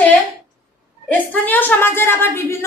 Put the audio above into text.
স্থানীয় সমাজের আবার বিভিন্ন